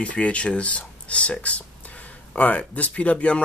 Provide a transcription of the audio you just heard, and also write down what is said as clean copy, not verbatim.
G3H's 6. Alright, this PWM